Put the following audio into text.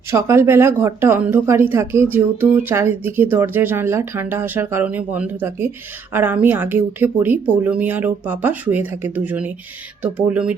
সকালবেলা ঘরটা অন্ধকারই থাকে, যেহেতু চারিদিকে দরজা জানলা ঠান্ডা আসার কারণে বন্ধ থাকে। আর আমি আগে উঠে পড়ি, পৌলমী আর ওর পাপা শুয়ে থাকে দুজনে। তো পৌলমী।